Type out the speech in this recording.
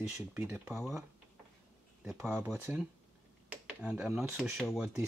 This should be the power button, and I'm not so sure what this